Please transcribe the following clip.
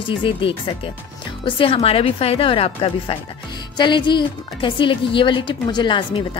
चीज़ें देख सकें। उससे हमारा भी फ़ायदा और आपका भी फ़ायदा। चलें जी, कैसी लगी ये वाली टिप मुझे लाजमी बता।